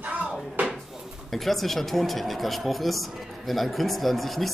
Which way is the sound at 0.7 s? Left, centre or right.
Centre.